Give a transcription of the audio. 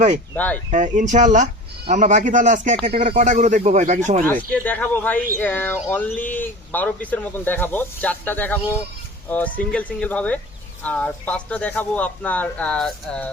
ভাই। ভাই। ইনশাআল্লাহ আমরা বাকি তাহলে আজকে একটা একটা করে কটা গরু দেখবো ভাই বাকি সময় জুড়ে? আজকে দেখাবো ভাই অনলি 12 পিসের মতন দেখাবো। চারটা দেখাবো সিঙ্গেল সিঙ্গেল ভাবে, আর পাঁচটা দেখাবো আপনার।